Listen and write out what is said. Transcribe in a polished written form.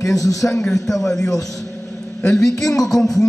Que en su sangre estaba Dios. El vikingo confundió.